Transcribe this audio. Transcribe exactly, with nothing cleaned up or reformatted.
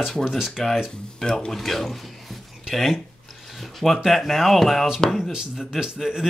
That's where this guy's belt would go. Okay. What that now allows me, this is the, this,